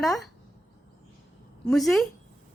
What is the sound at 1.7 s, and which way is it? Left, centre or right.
Speech, centre.